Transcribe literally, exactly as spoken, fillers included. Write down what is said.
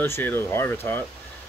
Associated with Harvatot.